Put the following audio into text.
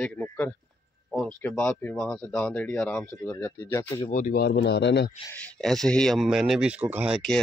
एक नुक्कड़, और उसके बाद फिर वहाँ से दांत रेड़ी आराम से गुजर जाती है। जैसे जो वो दीवार बना रहा है ना, ऐसे ही हम मैंने भी इसको कहा है कि।